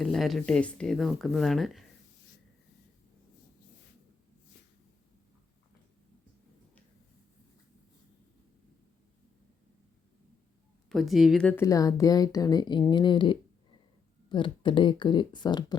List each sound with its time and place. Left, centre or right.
0.0 s speech: centre
10.8 s speech: centre